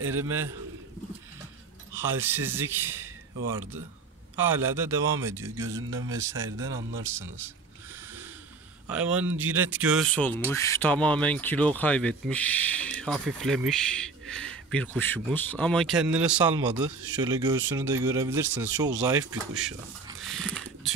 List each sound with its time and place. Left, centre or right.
0.0 s a man's voice: right
2.2 s speech: centre
4.4 s speech: centre
8.8 s speech: centre
20.2 s a sound: centre